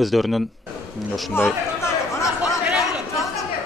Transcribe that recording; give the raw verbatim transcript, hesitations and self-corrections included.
Өздөрүнүн ушундай.